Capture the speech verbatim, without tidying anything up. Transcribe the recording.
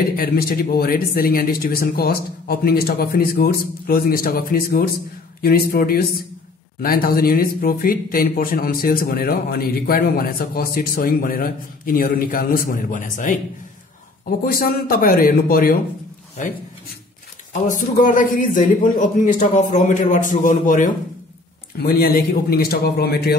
Administrative overhead, selling and distribution cost, opening stock of finish goods, closing stock of finish goods, units produce nine thousand units, profit ten percent on sales भनेर, अनि रिक्वायर्डमा भनेको छ cost seat showing भनेर यिनीहरू निकाल्नुहोस् भनेर भनेको छ है। अब क्वेसन तपाईँहरू हेर्नु पर्यो है। अब सुरु गर्दाखेरि जहिले पनि opening stock of र मेटेरियलबाट सुरु गर्नु पर्यो। मैले यहाँ लेखेँ opening stock of raw material.